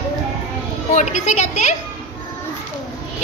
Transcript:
होंठ किसे कहते हैं?